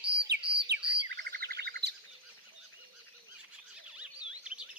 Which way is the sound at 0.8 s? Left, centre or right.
Right.